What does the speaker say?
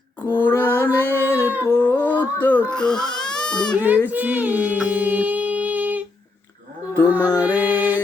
কোরআনের প্রত্যক্ষ বুঝেছি তোমারে।